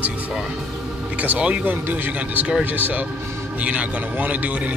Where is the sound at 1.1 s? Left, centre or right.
Right.